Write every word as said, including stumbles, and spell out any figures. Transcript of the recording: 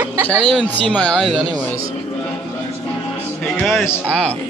Can't even see my eyes anyways. Hey guys. Ow.